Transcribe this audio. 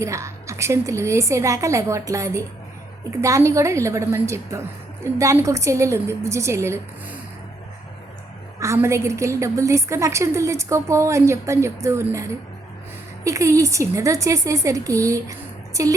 అక్షంతలు వేసేదాకా లెగవట్లా అది. ఇక దాన్ని కూడా నిలబడమని చెప్పాం. దానికి ఒక చెల్లెలు ఉంది, బుజ్జి చెల్లెలు. ఆమె దగ్గరికి వెళ్ళి డబ్బులు తీసుకొని అక్షంతలు తెచ్చుకోపో అని చెప్తూ ఉన్నారు. ఇక ఈ చిన్నది వచ్చేసేసరికి చెల్లి.